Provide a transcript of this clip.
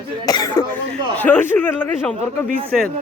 শ্বশুরের লগে সম্পর্ক বিচ্ছেদ।